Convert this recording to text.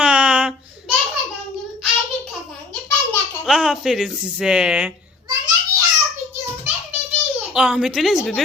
Ben kazandım, abi kazandı, ben de kazandım. Aferin size. Bana niye abi diyorsun? Ben bebeğim. Ahmet Enes bebek.